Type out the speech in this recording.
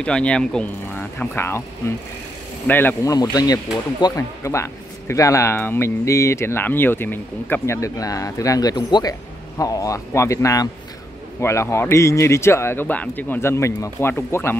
Cho anh em cùng tham khảo. Đây là cũng là một doanh nghiệp của Trung Quốc này các bạn. Thực ra là mình đi triển lãm nhiều thì mình cũng cập nhật được là thực ra người Trung Quốc ấy, họ qua Việt Nam gọi là họ đi như đi chợ ấy các bạn, chứ còn dân mình mà qua Trung Quốc làm.